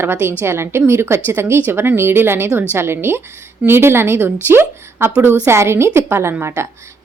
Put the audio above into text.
తర్వాత ఏం చేయాలంటే మీరు ఖచ్చితంగా ఈ చివర నీడిల్ అనేది ఉంచాలండి. నీడిల్ అనేది ఉంచి అప్పుడు శారీని తిప్పాలన్నమాట.